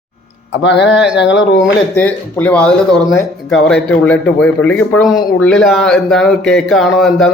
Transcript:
അപ്പോൾ അങ്ങനെ ഞങ്ങൾ റൂമിലെത്തി. പുള്ളി വാതിൽ തുറന്ന് കവറേറ്റ് ഉള്ളിട്ട് പോയി. പുള്ളിക്ക് ഇപ്പോഴും ഉള്ളിൽ എന്താണ് കേക്കാണോ എന്താണെന്ന്.